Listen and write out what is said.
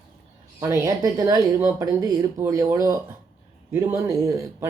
பண ஏற்றத்தினால் இருமாப்படைந்து இருப்பவள் எவ்வளோ இருமன்.